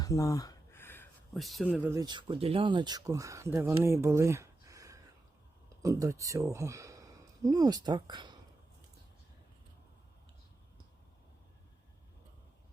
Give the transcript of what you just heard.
На ось цю невеличку діляночку, де вони і були до цього. Ну, ось так.